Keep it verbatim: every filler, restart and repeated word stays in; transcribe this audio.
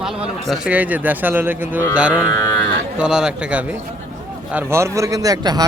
দর্শক, এই যে দেশাল হলে কিন্তু দারুণ তলার একটা গাভী, আর ভরপুর কিন্তু একটা হাট।